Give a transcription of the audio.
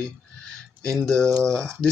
In the